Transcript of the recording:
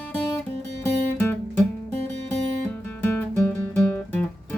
(no speech)